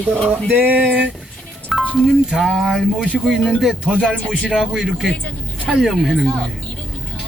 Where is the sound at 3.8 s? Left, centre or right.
Centre.